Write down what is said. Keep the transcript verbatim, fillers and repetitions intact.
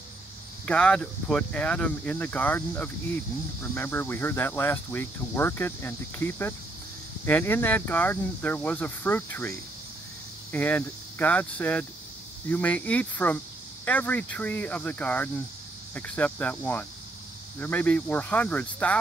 God put Adam in the Garden of Eden. Remember, we heard that last week, to work it and to keep it. And in that garden there was a fruit tree. And God said, you may eat from every tree of the garden except that one. There maybe were hundreds, thousands.